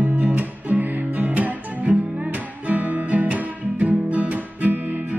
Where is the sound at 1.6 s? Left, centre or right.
Right.